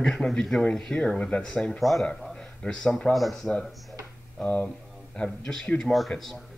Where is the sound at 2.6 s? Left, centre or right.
Centre.